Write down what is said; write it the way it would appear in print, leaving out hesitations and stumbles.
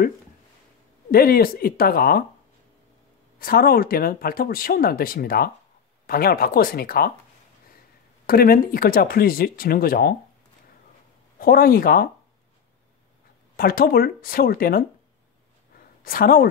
내려 있다가 사나울 때는 발톱을 세운다는 뜻입니다. 방향을 바꾸었으니까. 그러면 이 글자가 풀리지는 거죠. 호랑이가 발톱을 세울 때는 사나울.